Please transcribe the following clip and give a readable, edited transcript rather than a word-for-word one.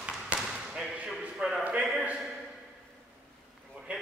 Making sure we spread our fingers. And we'll hit.